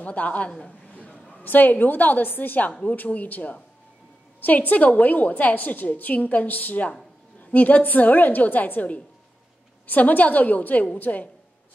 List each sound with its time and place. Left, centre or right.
0.0 s a man's voice: left
0.9 s a sound: left
1.4 s a woman's voice: left